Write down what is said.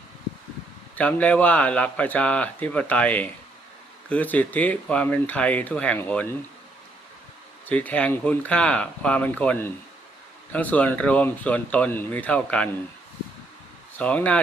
จำได้ว่าหลักประชาธิปไตย คือสิทธิความเป็นไทยทุกแห่งหน สิทธิแห่งคุณค่าความเป็นคน ทั้งส่วนรวมส่วนตนมีเท่ากัน สองหน้า